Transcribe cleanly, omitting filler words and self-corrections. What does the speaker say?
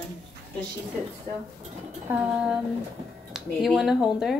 Does she sit still? Maybe. You want to hold her?